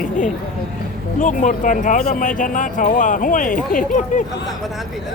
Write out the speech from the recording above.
ลูกหมดก่อนเขาทำไมชนะเขาอ่ะห้วย คำสั่งประธานผิดนะ